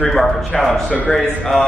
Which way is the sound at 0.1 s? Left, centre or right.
Centre.